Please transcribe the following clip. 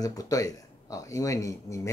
是不对的啊，因为你没。